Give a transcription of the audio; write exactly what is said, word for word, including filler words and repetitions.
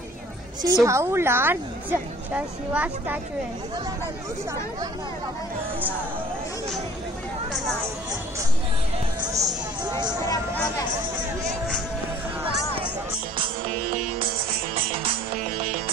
See so, how large the Shiva statue is.